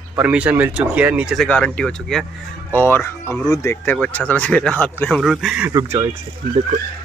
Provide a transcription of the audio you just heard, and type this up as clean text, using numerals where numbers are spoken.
Permission मिल चुकी है, नीचे से गारंटी हो चुकी है। और अमरूद देखते हैं कोई अच्छा सा, वैसे मेरे हाथ में अमरूद, रुक जाओ एक सेकंड, देखो।